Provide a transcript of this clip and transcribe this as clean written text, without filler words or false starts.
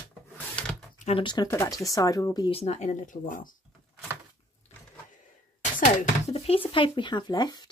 And I'm just going to put that to the side. We will be using that in a little while. So for the piece of paper we have left,